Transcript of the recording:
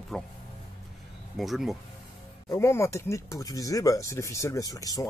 Plan. Bon jeu de mots. Alors moi, ma technique pour utiliser, c'est les ficelles bien sûr qui sont